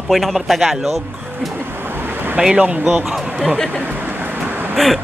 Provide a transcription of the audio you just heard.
Pwede na ako magtagalog. Mailonggo ko.